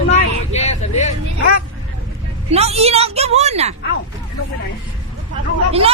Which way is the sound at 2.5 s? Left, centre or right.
Centre.